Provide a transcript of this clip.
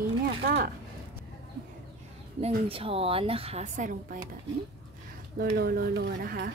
นี้เนี่ยก็1ช้อนนะคะ ใส่ลงไปแบบนี้ โรยโรยโรยโรยนะคะ